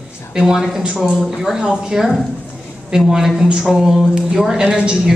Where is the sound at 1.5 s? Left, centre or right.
Centre.